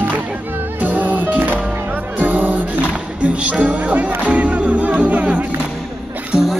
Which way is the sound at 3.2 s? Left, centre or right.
Right.